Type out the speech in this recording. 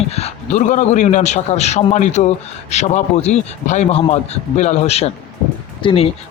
Durganagar union শাখার সম্মানিত সভাপতি ভাই মোহাম্মদ বেলাল হোসেন। তিনি।